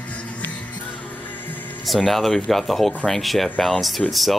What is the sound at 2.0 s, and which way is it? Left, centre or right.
Speech, centre.